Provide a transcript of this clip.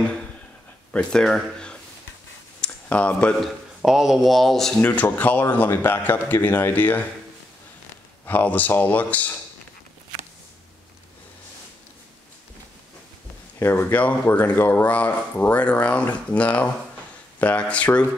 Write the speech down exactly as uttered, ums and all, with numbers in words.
Right there. Uh, but all the walls, neutral color. Let me back up, give you an idea how this all looks. Here we go. We're gonna go right, right around now, back through.